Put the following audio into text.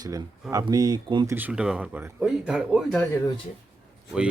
ছিলেন, আপনি কোন ত্রিশূলটা ব্যবহার করেন? ওই ধারে যে রয়েছে। ওই।